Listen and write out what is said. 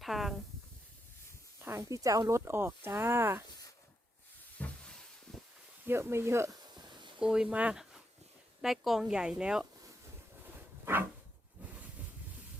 ทางที่จะเอารถออกจ้า เยอะไม่เยอะ โกยมา ได้กองใหญ่แล้ว